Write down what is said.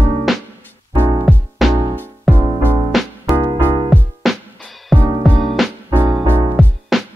(no speech)